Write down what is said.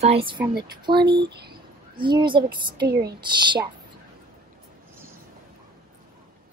Advice from the 20 years of experience chef.